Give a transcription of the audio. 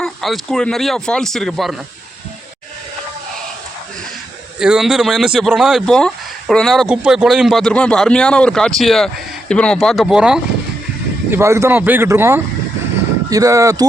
அது நிறையா ஃபால்ஸ் இருக்குது பாருங்கள். இது வந்து நம்ம என்ன செய்ய போகிறோம்னா, இப்போ இவ்வளோ நேரம் குப்பை குலையும் பார்த்துருக்கோம். இப்போ அருமையான ஒரு காட்சியை இப்போ நம்ம பார்க்க போகிறோம். இப்போ அதுக்கு தான் நம்ம போய்கிட்டு இருக்கோம். இதை.